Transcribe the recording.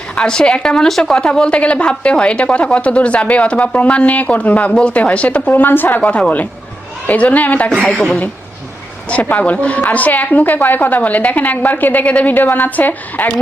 আর সে একটা মানুষের কথা বলতে গেলে ভাবতে হয় এটা কথা কত দূর যাবে, অথবা প্রমাণ নিয়ে বলতে হয়। সে তো প্রমাণ ছাড়া কথা বলে, এই জন্যই আমি তাকে সাইকো বলি। সে পাগল। আর সে এক মুখে কয়েক কথা বলে। দেখেন একবার কেঁদে কেঁদে ভিডিও বানাচ্ছে, একবার।